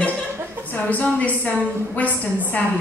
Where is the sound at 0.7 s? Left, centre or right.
Left.